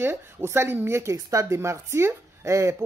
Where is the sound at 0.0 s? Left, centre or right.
Right.